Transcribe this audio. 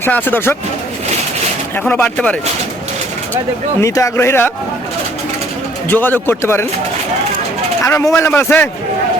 আশা আছে দর্শক, এখনো বাড়তে পারে। নিতে আগ্রহীরা যোগাযোগ করতে পারেন। আপনার মোবাইল নাম্বার আছে?